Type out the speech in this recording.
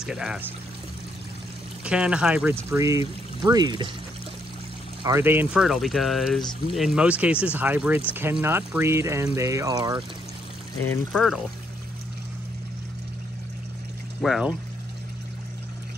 Get asked. Can hybrids breed? Are they infertile? Because in most cases, hybrids cannot breed and they are infertile. Well,